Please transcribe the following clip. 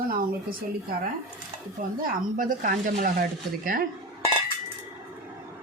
நான் உங்களுக்கு சொல்லித்தரேன். இப்போ வந்து 50 காஞ்ச மிளகாய் எடுத்திருக்கேன்.